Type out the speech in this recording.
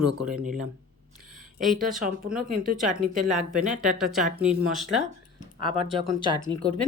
করে নিলাম। এইটা সম্পূর্ণ কিন্তু চাটনিতে লাগবে না, এটা একটা চাটনির মশলা। আবার যখন চাটনি করবেন।